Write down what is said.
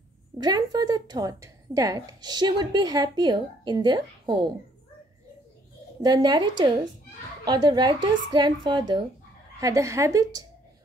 Grandfather thought that she would be happier in their home. The narrator's or the writer's grandfather had a habit